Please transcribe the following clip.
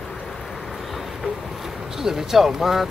Scusami, ciao, ma.